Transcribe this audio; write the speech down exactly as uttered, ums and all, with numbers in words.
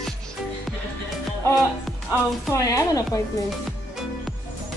Uh, I'm fine. I have an appointment.